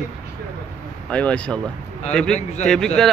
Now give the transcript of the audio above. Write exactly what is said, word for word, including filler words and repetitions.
Ay maşallah. Tebrik, güzel, tebrikler.